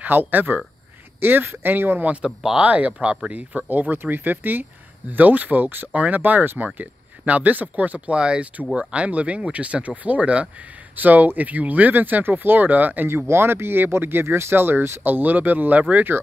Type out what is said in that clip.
However, if anyone wants to buy a property for over 350, those folks are in a buyer's market. Now, this of course applies to where I'm living, which is Central Florida. So if you live in Central Florida and you want to be able to give your sellers a little bit of leverage or